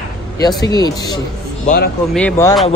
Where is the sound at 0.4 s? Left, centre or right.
Centre.